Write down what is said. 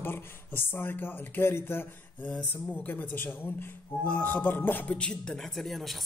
الصاعقة، الكارثة، سموه كما تشاءون، هو خبر محبط جدا حتى لي أنا شخصيا.